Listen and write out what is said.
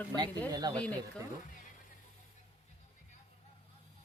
Neck ಎಲ್ಲ work ಇರುತ್ತೆ ಇದು.